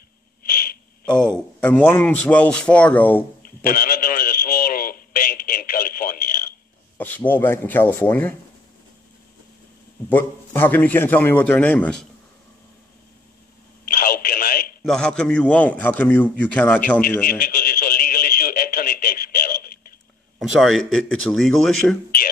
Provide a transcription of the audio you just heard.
Oh, and one of them's Wells Fargo. But and another one is a small bank in California. A small bank in California? But how come you can't tell me what their name is? How can I? No, how come you won't? How come you cannot tell me their name? Because it's a legal issue, attorney takes care of it. I'm sorry, it's a legal issue? Yes.